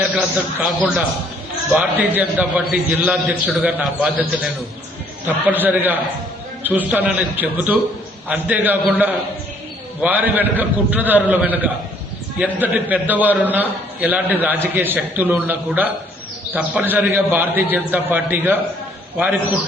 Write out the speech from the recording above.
అన్యాక్రాంతం కాకుండా భారతీయ జనతా పార్టీ జిల్లా అధ్యక్షుడిగా నా బాధ్యత నేను తప్పనిసరిగా చూస్తానని చెబుతూ, అంతేకాకుండా వారి వెనుక, కుట్రదారుల వెనుక ఎంతటి పెద్దవారున్నా, ఎలాంటి రాజకీయ శక్తులు ఉన్నా కూడా తప్పనిసరిగా భారతీయ జనతా పార్టీగా వారి కుట్ర.